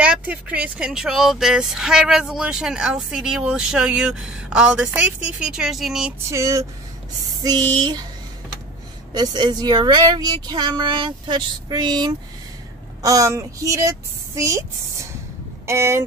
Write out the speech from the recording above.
Adaptive cruise control. This high resolution LCD will show you all the safety features you need to see. This is your rear view camera, touchscreen, heated seats, and